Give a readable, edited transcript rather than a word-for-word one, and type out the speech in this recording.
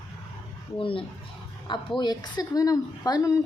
1. அப்போது எக்ஸுக்கு வந்து நம்ம 11.